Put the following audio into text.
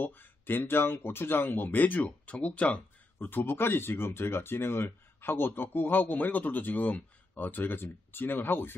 된장, 고추장, 뭐 메주, 청국장, 그리고 두부까지 지금 저희가 진행을 하고 떡국하고 뭐 이런 것들도 지금 저희가 지금 진행을 하고 있습니다.